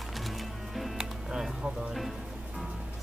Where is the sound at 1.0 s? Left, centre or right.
Centre.